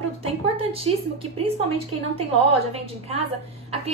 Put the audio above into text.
Produto é importantíssimo que principalmente quem não tem loja, vende em casa, a